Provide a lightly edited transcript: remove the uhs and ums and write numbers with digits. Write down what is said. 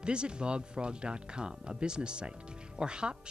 Visit bogfrog.com, a business site, or hop,